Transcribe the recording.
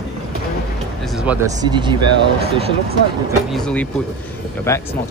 This is what the CDG Val station looks like. You can easily put your bags, not